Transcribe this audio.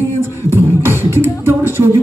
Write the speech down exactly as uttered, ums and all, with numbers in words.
Boom, kick it down to show you.